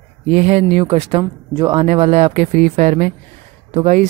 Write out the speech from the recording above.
ये है new custom जो आने वाला है आपके फ्री फायर में। तो गाइस।